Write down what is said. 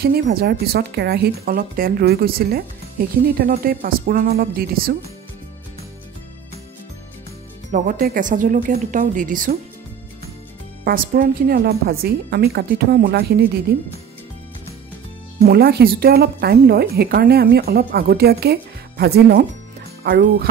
খিনি ভাজাৰ পিছত কেৰাহীত অলপ তেল ৰৈ গৈছিলে, সেইখিনি তেলতে পাঁচফোৰণ অলপ দি দিছোঁ, লগতে কেঁচা জলকীয়া দুটাও দি দিছোঁ। পাঁচফোৰণখিনি অলপ ভাজি আমি কাটি থোৱা মূলাখিনি দি দিম। মূলা সিজোতে অলপ টাইম লয়, সেইকাৰণে আমি অলপ আগতীয়াকৈ ভাজি ল'ম। আৰু।